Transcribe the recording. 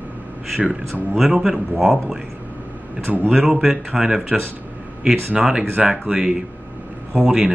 Shoot, it's a little bit wobbly. It's a little bit kind of just, it's not exactly holding.